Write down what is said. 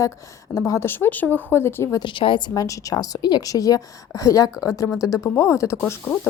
Так набагато швидше виходить і витрачається менше часу. І якщо є як отримати допомогу, то також круто.